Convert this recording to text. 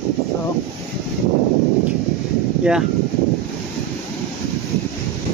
So, yeah.